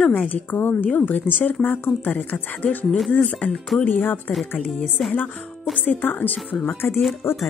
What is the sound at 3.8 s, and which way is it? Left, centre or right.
Speech, left.